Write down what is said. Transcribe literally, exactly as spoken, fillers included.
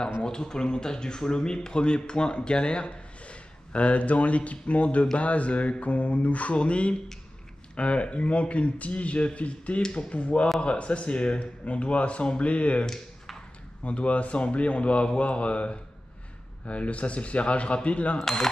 On me retrouve pour le montage du Follow Me. Premier point galère. Euh, dans l'équipement de base euh, qu'on nous fournit, euh, il manque une tige filetée pour pouvoir. Ça c'est, on doit assembler, euh, on doit assembler, on doit avoir euh, le, ça c'est le serrage rapide là, avec.